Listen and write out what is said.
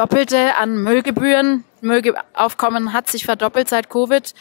Doppelte an Müllgebühren. Müllaufkommen hat sich verdoppelt seit Covid.